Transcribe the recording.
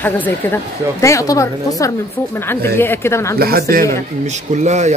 حاجة زي كده. ده يعتبر قصر من فوق من عند الياقه كده، من عند نص لحد هنا، مش كلها.